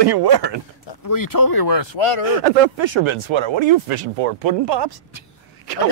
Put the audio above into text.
Are you wearing? Well, you told me to wear a sweater. That's a fisherman's sweater. What are you fishing for, pudding pops? Come